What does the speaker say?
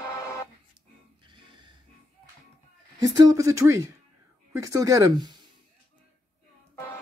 He's still up in the tree. We can still get him.